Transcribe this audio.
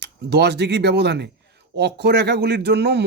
10 degree ব্যবধানে অক্ষরেখাগুলির জন্য।